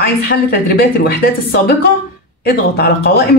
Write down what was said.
عايز حل تدريبات الوحدات السابقة؟ اضغط على قوائم.